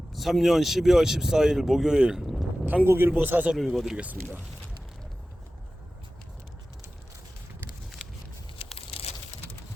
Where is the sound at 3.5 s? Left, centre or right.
Centre.